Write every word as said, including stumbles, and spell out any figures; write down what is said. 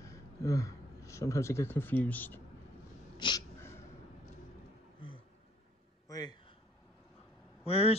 Ugh, sometimes I get confused. Wait. Where is